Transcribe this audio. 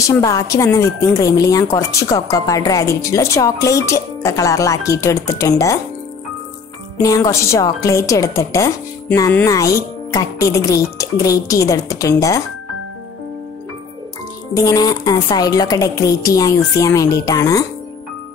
ശേഷം ബാക്കി വന്ന വിപ്പിംഗ് ക്രീമിൽ ഞാൻ കുറച്ച് cocoa powder add ചെയ്തിട്ടുള്ള ചോക്ലേറ്റ് കളറിലാക്കിയിട്ട് എടുത്തിട്ടുണ്ട്. പിന്നെ ഞാൻ കുറച്ച് ചോക്ലേറ്റ് എടുത്തിട്ട് നന്നായി കട്ട് ചെയ്ത് ഗ്രേറ്റ് ചെയ്തെടുത്തിട്ടുണ്ട്. ഇതിങ്ങനെ സൈഡിലൊക്കെ ഡെക്കറേറ്റ് ചെയ്യാൻ യൂസ് ചെയ്യാൻ വേണ്ടിയിട്ടാണ്.